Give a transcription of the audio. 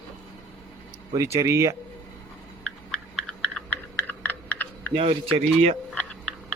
ഞാൻ ഒരു ചെറിയ.